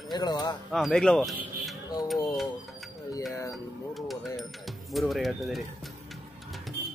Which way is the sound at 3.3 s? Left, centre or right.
Centre.